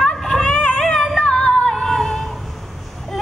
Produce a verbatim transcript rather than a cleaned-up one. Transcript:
আখের নয়।